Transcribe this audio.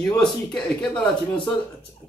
이것이 깨달아지면서.